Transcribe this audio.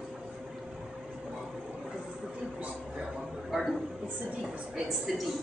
Because it's the deepest. Pardon? It's the deepest. It's the deep.